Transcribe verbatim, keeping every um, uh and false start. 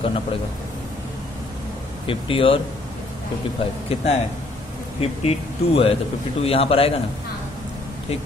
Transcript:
करना पड़ेगा। फिफ्टी और फिफ्टी फाइव कितना है? फिफ्टी टू है, तो फिफ्टी टू यहाँ पर आएगा ना, ठीक।